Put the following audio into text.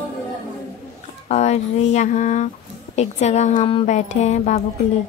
और यहाँ एक जगह हम बैठे हैं बाबू को।